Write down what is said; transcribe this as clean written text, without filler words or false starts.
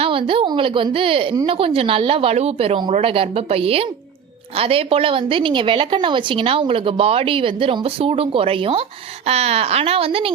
வந்து உங்களுக்கு வந்து இன்னும் கொஞ்சம் நல்லா வலுவு பெறும் உங்களோட கர்ப்பப்பை. அதே போல் வந்து நீங்கள் விளக்கெண்ணெய் வச்சிங்கன்னா உங்களுக்கு பாடி வந்து ரொம்ப சூடும் குறையும். ஆனால் வந்து நீங்கள்